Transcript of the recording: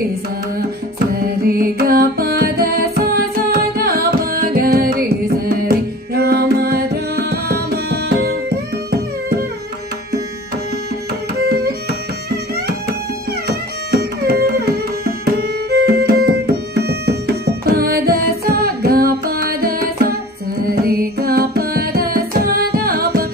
Sa ri ga pa da sa sa da pa ga ri sa ri Rama Rama. Pa da sa ga pa da sa sa ri ga pa da sa da pa.